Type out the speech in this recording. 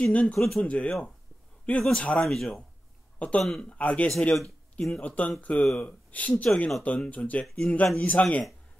있는 그런 존재예요. 그러니까 그건 사람이죠. 어떤 악의 세력인 어떤 그 신적인 어떤 존재, 인간 이상의.